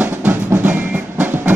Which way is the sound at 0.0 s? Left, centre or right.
Right.